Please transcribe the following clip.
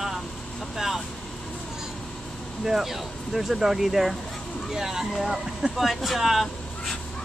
About. Yeah, there's a doggy there. Yeah. Yeah. But.